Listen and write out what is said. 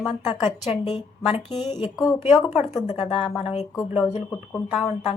ఏమంత ఖర్చు అండి, మనకి ఎక్కువ ఉపయోగపడుతుంది కదా. మనం ఎక్కువ బ్లౌజులు కుట్టుకుంటూ ఉంటాం.